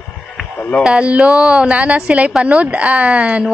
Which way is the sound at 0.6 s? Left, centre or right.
Left.